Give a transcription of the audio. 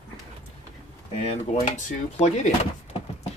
And I'm going to plug it in.